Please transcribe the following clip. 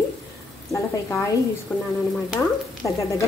40 కాయలు తీసుకున్నాను అనమాట. దగ్గర దగ్గర.